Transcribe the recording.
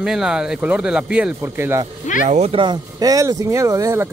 También el color de la piel, porque la otra... Él sin miedo, déjela.